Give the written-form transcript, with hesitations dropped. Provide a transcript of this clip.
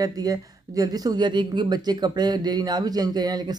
रहती है, जल्दी सूख जाती है, क्योंकि बच्चे कपड़े डेली ना भी चेंज करें लेकिन।